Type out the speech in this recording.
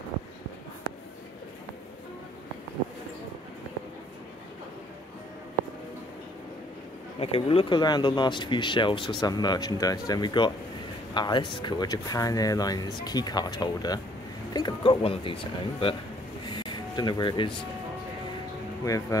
Okay, we'll look around the last few shelves for some merchandise. Then we got, this is cool, a Japan Airlines keycard holder. I think I've got one of these at home, but I don't know where it is. We have